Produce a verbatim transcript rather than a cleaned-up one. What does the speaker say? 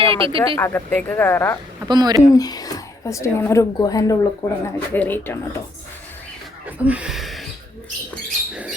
നമുക്ക് അകത്തേക്ക് കയറാം. അപ്പം ഒരു ഫസ്റ്റ് ഇങ്ങനെ ഒരു ഗുഹേന്റെ ഉള്ളിൽ കൂടെ ഇങ്ങനെ കയറിയിട്ടാണ് കേട്ടോ. അപ്പം.